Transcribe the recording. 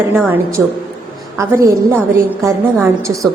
കരുണ കാണിച്ചു. അവരെ എല്ലാവരെയും കരുണ കാണിച്ചു.